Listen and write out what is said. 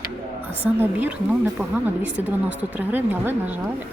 А за набір, ну, непогано, 293 гривні, але, на жаль,